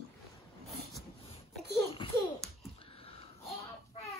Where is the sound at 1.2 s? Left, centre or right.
Centre.